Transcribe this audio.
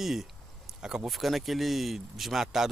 Acabou ficando aquele desmatado.